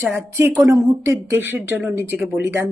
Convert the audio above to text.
যারা যে কোনো মুহূর্তে দেশের জন্য নিজেকে বলিদান।